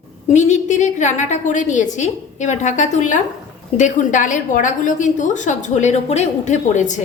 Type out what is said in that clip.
Minute তিনেক রান্নাটা করে নিয়েছি। এবার ঢাকা তুললাম। দেখুন ডালের বড়াগুলো কিন্তু সব ঝোলের ওপরে উঠে পড়েছে।